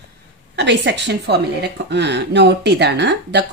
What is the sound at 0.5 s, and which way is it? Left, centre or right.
Speech, right.